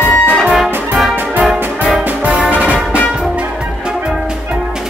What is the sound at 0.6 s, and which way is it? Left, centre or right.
Music, centre.